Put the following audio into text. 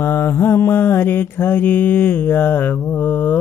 हमारे घर आओ।